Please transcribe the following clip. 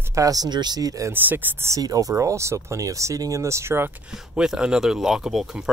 Passenger seat and sixth seat overall, so plenty of seating in this truck, with another lockable compartment.